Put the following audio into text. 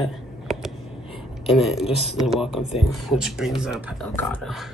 And then just the welcome thing, which brings up Elgato.